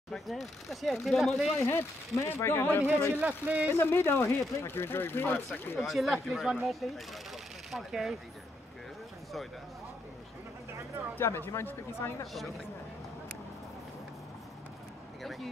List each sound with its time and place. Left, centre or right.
0.1 s speech: centre
1.6 s speech: left
3.2 s a man's voice: right
3.7 s speech: left
5.8 s speech: centre
11.1 s speech: left
15.2 s speech: centre